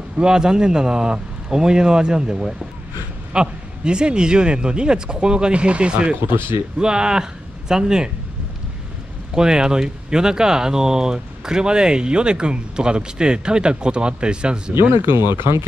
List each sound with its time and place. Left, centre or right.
0.2 s speech: centre
6.2 s speech: right
6.8 s a man's voice: centre
9.3 s speech: centre
14.7 s speech: right